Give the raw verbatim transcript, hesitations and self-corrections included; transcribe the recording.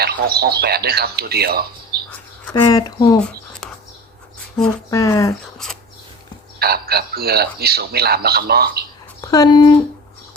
ดหกหกแปดด้วยครับ ตัวเดียว แปดหกหกแปด ครับครับเพื่อมีโชคมีลาภนะครับเนาะ เพิ่น